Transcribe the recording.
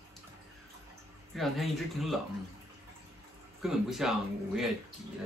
这两天一直挺冷，根本不像5月底的。